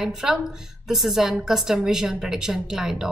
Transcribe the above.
From this is an custom vision prediction client.